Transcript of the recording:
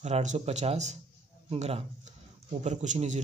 और 850 ग्राम, ऊपर कुछ नहीं, 0।